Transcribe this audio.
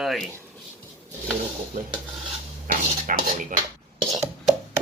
ย เทลงครกเลย ตำตรงนี้ก่อน